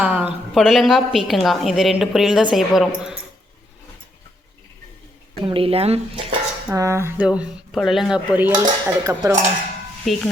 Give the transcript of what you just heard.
புடலங்காய், பீக்கங்காய் இது ரெண்டு பொரியல் தான் செய்ய போகிறோம். முடியல. இதோ புடலங்காய் பொரியல், அதுக்கப்புறம் பீக்கங்காய்.